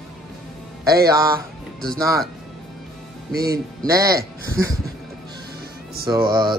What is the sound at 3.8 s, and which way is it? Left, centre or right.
Speech, centre.